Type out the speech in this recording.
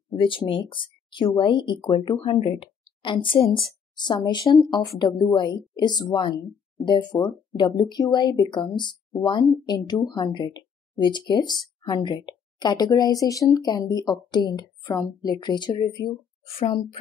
which makes QI equal to 100. And since summation of WI is 1, therefore WQI becomes 1 into 100, which gives 100. Categorization can be obtained from literature review, from